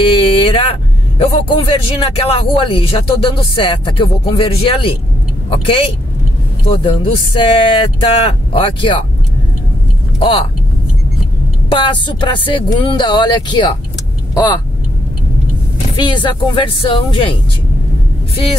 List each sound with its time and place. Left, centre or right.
0.0 s vehicle: left
2.1 s speech: centre
10.1 s speech: centre
11.7 s speech: centre
16.0 s speech: centre